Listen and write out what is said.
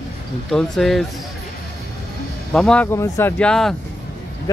Entonces, vamos a comenzar ya.